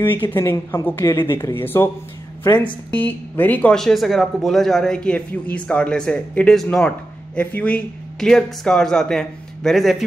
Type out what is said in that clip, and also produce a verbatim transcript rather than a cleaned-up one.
की थिनिंग हमको क्लियरली दिख रही है। So friends, be very cautious. अगर आपको बोला जा रहा है कि F U E scarless है, it is not. F U E clear scars आते हैं, where is F.